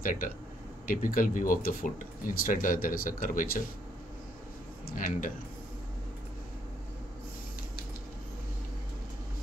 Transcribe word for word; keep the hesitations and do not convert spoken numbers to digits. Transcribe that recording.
That uh, typical view of the foot. Instead, uh, there is a curvature and uh,